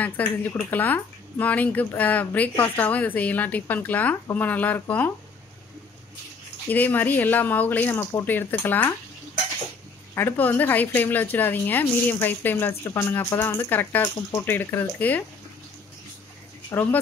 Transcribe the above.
ஸ்நாக்ஸாக செஞ்சு கொடுக்கலாம். மார்னிங்க்கு பிரேக்ஃபாஸ்ட்டாகவும் இதை செய்யலாம். டிஃபனுக்கெலாம் ரொம்ப நல்லாயிருக்கும். இதே மாதிரி எல்லா மாவுகளையும் நம்ம போட்டு எடுத்துக்கலாம். அடுப்பை வந்து ஹை ஃப்ளேமில் வச்சிடாதீங்க, மீடியம் ஹை ஃப்ளேமில் வச்சுட்டு பண்ணுங்கள். அப்போ தான் வந்து கரெக்டாக இருக்கும் போட்டு எடுக்கிறதுக்கு. ரொம்ப